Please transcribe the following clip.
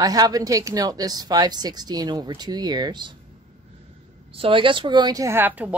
I haven't taken out this 560 in over 2 years. So I guess we're going to have to